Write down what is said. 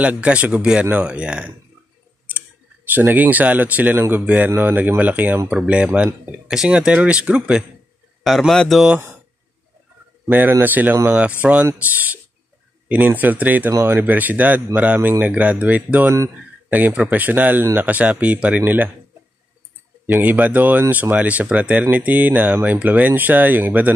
Sa gobyerno. Yan. So, naging salot sila ng gobyerno, naging malaki ang problema. Kasi nga terrorist group eh. Armado, meron na silang mga fronts, in-infiltrate ang mga universidad, maraming nag-graduate doon, naging professional, nakasapi pa rin nila. Yung iba doon, sumali sa fraternity na maimpluwensya, yung iba doon.